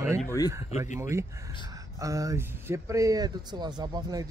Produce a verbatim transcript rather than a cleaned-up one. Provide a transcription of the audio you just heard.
Radimovi. Radimovi. Že prý je docela zábavné.